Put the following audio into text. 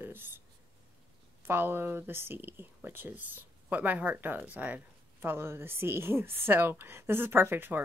Follow the sea, which is what my heart does. I follow the sea. So this is perfect for